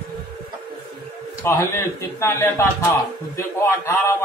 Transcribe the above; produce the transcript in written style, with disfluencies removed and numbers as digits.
पहले कितना लेता था, तो देखो 18।